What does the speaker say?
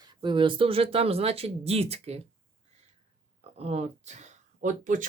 Появилось. То вже там, значить, дітки. От. От.